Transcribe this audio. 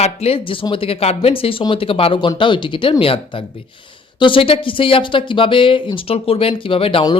কাটলে যে সময় থেকে কাটবেন সেই সময় থেকে 12 ঘন্টা ওই টিকিটের মেয়াদ থাকবে। তো সেটা কি, সেই অ্যাপসটা কীভাবে ইনস্টল করবেন, কীভাবে ডাউনলোড